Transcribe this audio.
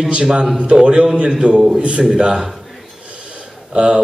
있지만 또 어려운 일도 있습니다.